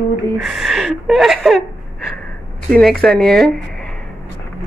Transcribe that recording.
Do this. See you next one here.